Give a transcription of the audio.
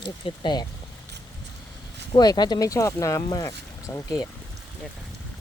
นี่คือแตก กล้วยเขาจะไม่ชอบน้ำมากสังเกตเนี่ยค่ะ